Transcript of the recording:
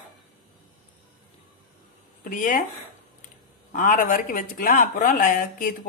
இப்படியே ஆற வரைக்கும் வச்சுக்கலாம். அப்புறம் கீத்து.